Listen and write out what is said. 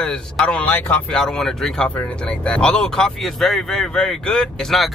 I don't like coffee. I don't want to drink coffee or anything like that. Although coffee is very, very, very good, it's not